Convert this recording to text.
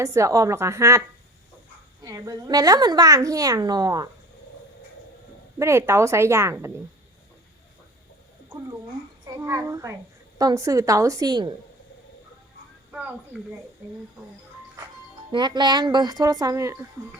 เสือออมแล้วก็ฮัด แหมเบิ่ง แม่นแล้วมันว่างแห้งเนาะไม่ได้เตาใส่ย่างบัดนี้ คุณลุงใช้ทานไป ต้องซื้อเตาซิ่ง ต้องสิ่งไรไปเลย แม็กแลนเบอร์โทรศัพท์เนี่ย